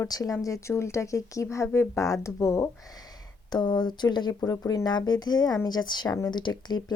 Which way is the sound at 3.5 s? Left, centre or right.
Left.